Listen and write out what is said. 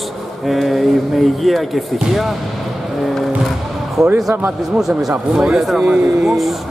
Με υγεία και ευτυχία. Χωρίς τραυματισμούς εμείς να πούμε. Χωρίς τραυματισμούς.